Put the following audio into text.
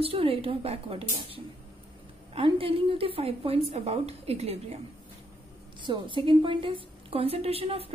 To rate of backward reaction. I am telling you the 5 points about equilibrium. So second point is concentration of